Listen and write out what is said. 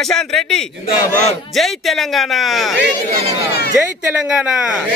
Prashanth Reddy. Jai Telangana, Jai Telangana.